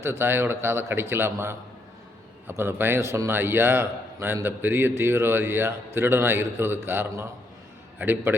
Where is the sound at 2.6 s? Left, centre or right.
Right.